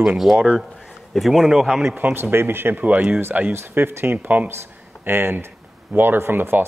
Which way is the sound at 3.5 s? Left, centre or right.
Right.